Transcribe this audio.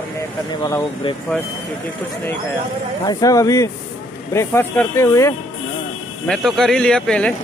मैं करने वाला हूँ ब्रेकफास्ट, क्योंकि कुछ नहीं खाया। भाई साहब अभी ब्रेकफास्ट करते हुए, मैं तो कर ही लिया पहले।